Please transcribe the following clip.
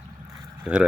Гра.